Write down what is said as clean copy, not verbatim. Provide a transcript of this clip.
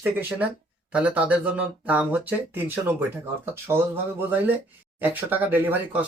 থেকে এসে নেন তাহলে তাদের জন্য দাম হচ্ছে 390 টাকা। অর্থাৎ সহজভাবে বোঝাইলে 100 টাকা ডেলিভারি কস্ট।